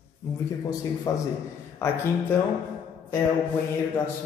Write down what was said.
Vamos ver o que eu consigo fazer. Aqui então é o banheiro da